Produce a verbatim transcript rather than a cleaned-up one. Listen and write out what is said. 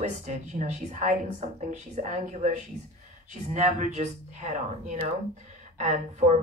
Twisted, you know, she's hiding something, she's angular, she's she's never just head on, you know? And for